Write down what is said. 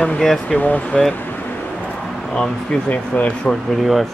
Gasket won't fit. Excuse me for the short video. I